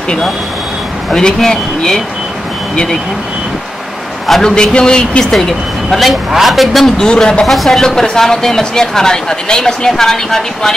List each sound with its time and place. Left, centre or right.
1.1 s speech: centre
4.3 s speech: centre
5.3 s speech: centre
7.0 s speech: centre
7.5 s speech: centre
7.8 s speech: centre